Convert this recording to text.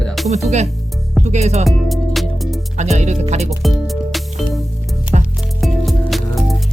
그러면 두 개. 두 개에서 아니야, 이렇게 가리고. 자.